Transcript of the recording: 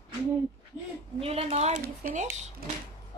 You, Leonard, you finish?